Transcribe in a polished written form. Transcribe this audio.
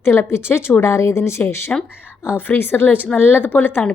തിളപ്പിച്ച് ചൂടാറിയതിന് ശേഷം ഫ്രീസറിൽ വെച്ച് നല്ലതുപോലെ.